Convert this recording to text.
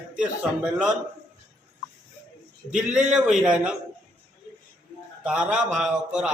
साहित्य संमेलन दिल्लीले वैरायनं तारा भाळवकर.